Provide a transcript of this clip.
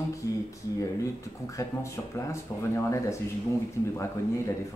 Qui lutte concrètement sur place pour venir en aide à ces gibbons victimes des braconniers et de la déforestation.